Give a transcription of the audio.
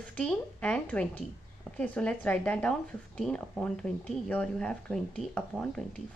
15 and 20. Okay, so let's write that down. 15 upon 20. Here you have 20 upon 24.